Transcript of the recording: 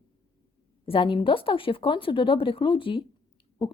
Zanim dostał się w końcu do dobrych ludzi, u